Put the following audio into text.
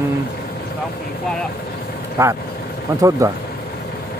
2 ปีกว่าแล้ว ปาด มันทนตัว